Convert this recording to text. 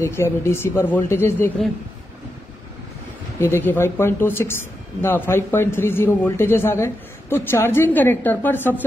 देखिए अभी डीसी पर वोल्टेजेस देख रहे हैं, ये देखिए 5.26 ना 5.30 वोल्टेजेस आ गए। तो चार्जिंग कनेक्टर पर सबसे